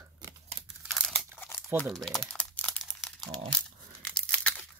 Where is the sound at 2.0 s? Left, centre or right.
Centre.